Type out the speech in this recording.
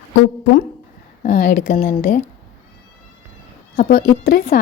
ഉപ്പും എടുക്കുന്നുണ്ട്. അപ്പോൾ ഇത്രയും.